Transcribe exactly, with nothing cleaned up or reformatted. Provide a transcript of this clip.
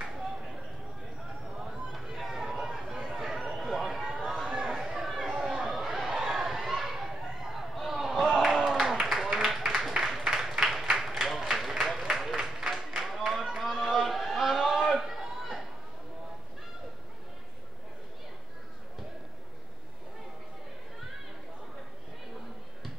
Man on, man on, man on!